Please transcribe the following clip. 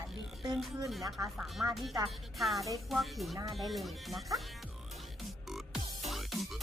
ตื้นขึ้นนะคะ สามารถที่จะทาได้ทั่วผิวหน้าได้เลยนะคะ